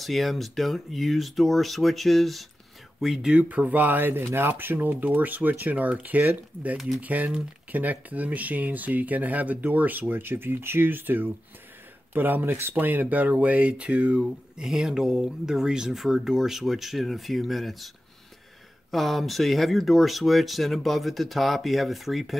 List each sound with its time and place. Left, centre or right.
0.0 s speech: centre
3.4 s speech: right
14.6 s speech: centre